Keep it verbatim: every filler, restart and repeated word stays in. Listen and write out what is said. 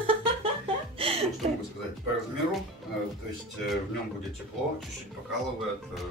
Ну, что могу сказать по размеру, то есть в нем будет тепло, чуть-чуть покалывает.